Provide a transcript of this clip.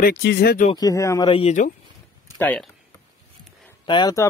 एक चीज़ है जो कि है हमारा ये जो टायर तो।